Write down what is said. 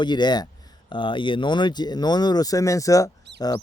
토질에 이게 논으로 쓰면서.